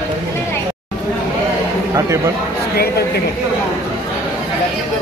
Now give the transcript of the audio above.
हा table? Square table.